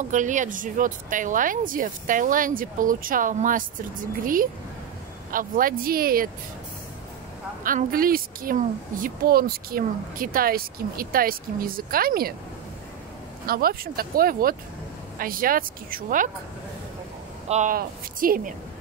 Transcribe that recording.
Много лет живет в Таиланде, в Таиланде получал master degree, владеет английским, японским, китайским и тайским языками. Ну, в общем, такой вот азиатский чувак в теме.